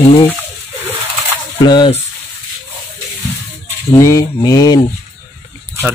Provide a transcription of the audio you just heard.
Ini plus, ini min.